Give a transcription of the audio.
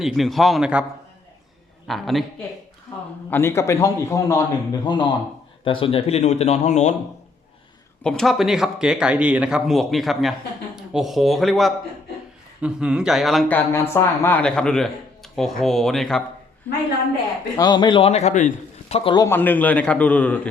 อีกหนึ่งห้องนะครับ อ่ะอันนี้ เก็บของ อันนี้ก็เป็นห้องอีกห้องนอนหนึ่งห้องนอน แต่ส่วนใหญ่พี่เรนูจะนอนห้องโน้น ผมชอบเป็นนี่ครับ เก๋ไก๋ดีนะครับ หมวกนี่ครับไงโอ้โหเขาเรียกว่า อื้อหือใหญ่อลังการงานสร้างมากเลยครับดูเลยโอ้โหนี่ครับ ไม่ร้อนแดด เออไม่ร้อนนะครับดูดิเท่ากับร่มอันหนึงเลยนะครับดูดูดูดู